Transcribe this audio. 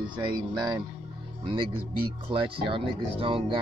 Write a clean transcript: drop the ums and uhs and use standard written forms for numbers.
Ain't nothing. Niggas be clutch, y'all niggas don't got.